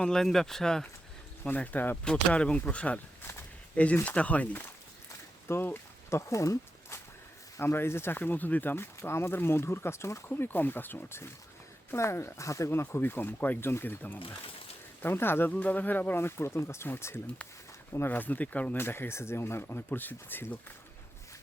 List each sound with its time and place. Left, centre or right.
0.0 s speech: centre
1.5 s speech: left
2.0 s speech: centre
4.0 s speech: left
5.5 s a sound: left
7.6 s speech: left
8.2 s speech: left
10.2 s speech: left
15.5 s speech: left
18.8 s speech: left